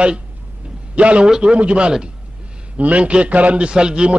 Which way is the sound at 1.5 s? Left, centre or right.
Right.